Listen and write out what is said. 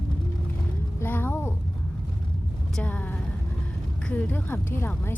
แล้วจะ คือด้วยความที่เราไม่